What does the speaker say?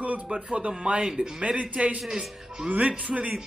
But for the mind. Meditation is literally